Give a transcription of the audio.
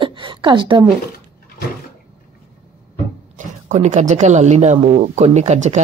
కష్టము. కొన్ని కజ్జికాయలు అల్లినాము, కొన్ని కజ్జికాయలు.